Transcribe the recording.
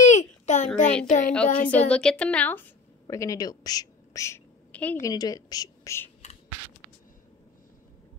Dun, dun, dun, dun, Okay, so look at the mouth. We're gonna do psh, psh. Okay, you're gonna do it psh, psh.